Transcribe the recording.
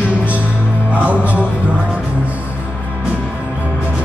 Out of darkness.